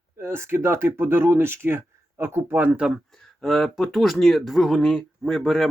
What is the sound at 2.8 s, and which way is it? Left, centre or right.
Speech, centre.